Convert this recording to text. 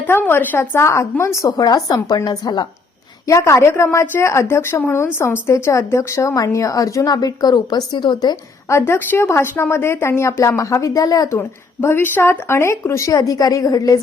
प्रथम वर्षाचा आगमन सोहळा संपन्न झाला. या कार्यक्रमाचे अध्यक्ष म्हणून संस्थेचे अध्यक्ष माननीय अर्जुन आबिटकर उपस्थित होते. अध्यक्षीय भाषणामध्ये त्यांनी आपल्या महाविद्यालयातून भविष्यात अनेक कृषी अधिकारी घडले.